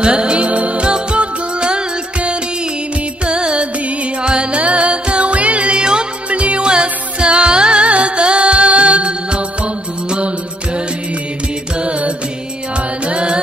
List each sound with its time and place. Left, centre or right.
0.0 s music: right
11.8 s music: right